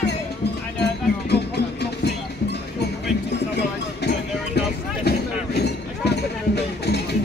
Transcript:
And that's your obviously you're preventing someone from putting their love from getting married.